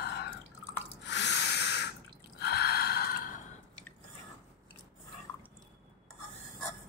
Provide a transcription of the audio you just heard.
(no speech)